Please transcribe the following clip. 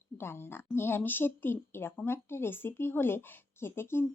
ডালনা। নিরামিষের দিন এরকম একটা রেসিপি হলে খেতে কিন্তু।